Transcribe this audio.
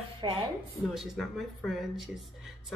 Friends? No, she's not my friend. She's